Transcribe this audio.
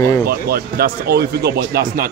But that's how if we go, but that's not.